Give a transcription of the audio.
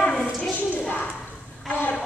In addition to that, I had